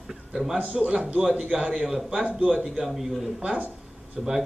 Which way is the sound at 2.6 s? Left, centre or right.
Centre.